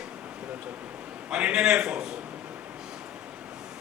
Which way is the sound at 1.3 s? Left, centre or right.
Centre.